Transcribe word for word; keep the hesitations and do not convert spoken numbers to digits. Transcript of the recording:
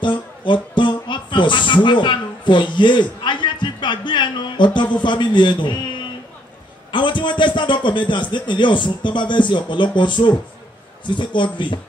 Ọ̀tán Ọ̀tán for sure, for year. Ayé ti gbàgbé ẹnu. Ọ̀tán fún family ẹnu. Àwọn tí wọ́n jẹ́ stand up comedians nípìnlẹ̀ Ọ̀ṣun tán bá fẹ́ ṣe ọ̀pọ̀lọpọ̀ show, Sisi Quadri.